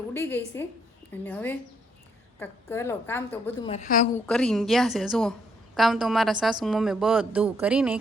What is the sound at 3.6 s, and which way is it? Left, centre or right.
Speech, left.